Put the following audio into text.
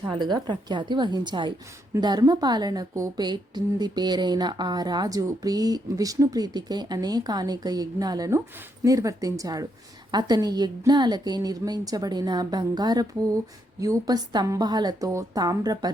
ప్రఖ్యాతి వహించాయి. ధర్మపాలనకు పెట్టింది పేరైన ఆ రాజు విష్ణు ప్రీతికై అనేకానేక యజ్ఞాలను నిర్వర్తించాడు. అతని యజ్ఞాలకై నిర్మించబడిన బంగారపు యూపస్తంభాలతో తామ్ర